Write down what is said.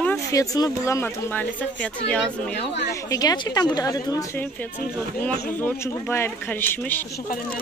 Ama fiyatını bulamadım maalesef. Fiyatı yazmıyor. Ya gerçekten burada aradığınız şeyin fiyatını zor bulmak zor çünkü bayağı bir karışmış.